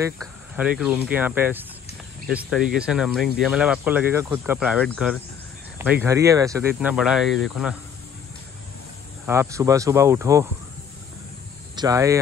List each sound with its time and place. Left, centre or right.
0.2 s speech: centre
9.2 s speech: centre
11.7 s speech: centre